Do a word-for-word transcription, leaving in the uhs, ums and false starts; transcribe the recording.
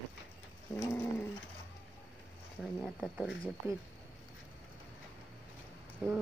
Nah, ternyata terjepit.